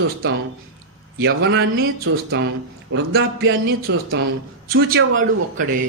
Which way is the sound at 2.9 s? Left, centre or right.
Right.